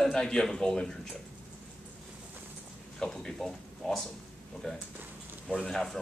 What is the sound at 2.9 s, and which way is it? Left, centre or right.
Speech, centre.